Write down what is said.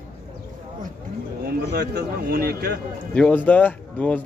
11'de aytdingizmi? 12. Yo'qda, 12.